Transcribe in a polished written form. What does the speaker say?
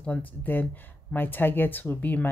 Then my target will be my